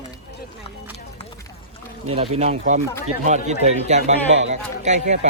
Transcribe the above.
นี่แหละพี่น้องความคิดฮอดคิดถึงจากบางบ่อก็ใกล้แค่